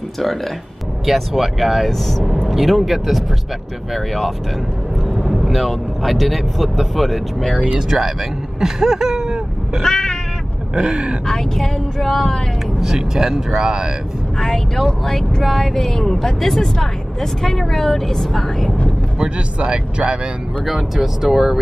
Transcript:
To our day. Guess what, guys? You don't get this perspective very often. No, I didn't flip the footage. Mary is driving. I can drive. She can drive. I don't like driving, but this is fine. This kind of road is fine. We're just like driving. We're going to a store.